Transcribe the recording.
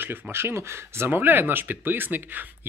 Шліфмашину замовляє наш підписник.